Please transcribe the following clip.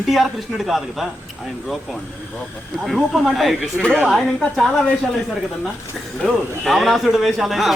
ఎన్టీఆర్ కృష్ణుడు కాదు కదా, ఆయన రూపం అండి. రూపం అంటే ఇప్పుడు ఆయన ఇంకా చాలా వేషాలు వేశారు కదన్నా. ఇప్పుడు రావణాసురుడు వేషాలు.